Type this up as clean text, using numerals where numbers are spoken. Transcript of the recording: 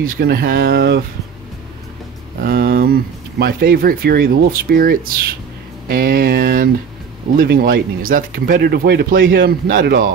He's going to have my favorite, Fury of the Wolf Spirits, and Living Lightning. Is that the competitive way to play him? Not at all.